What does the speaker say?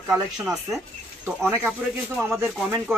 Collection আছে। তো অনেক আপুরে কিন্তু আমাদের কমেন্ট।